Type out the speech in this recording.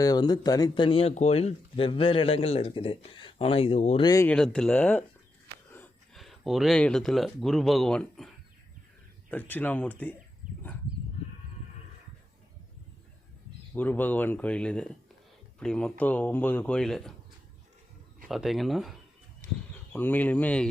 வந்து தனித்தனியாக கோயில் வெவ்வேறு இடங்கள்ல இருக்குது. ஆனால் இது ஒரே இடத்துல குரு பகவான் தட்சிணாமூர்த்தி குரு பகவான் கோயில் இது. இப்படி மொத்தம் 9 கோயில் பார்த்தீங்கன்னா உண்மையிலுமே.